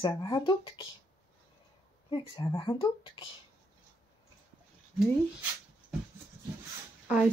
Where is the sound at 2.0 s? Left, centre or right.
Centre.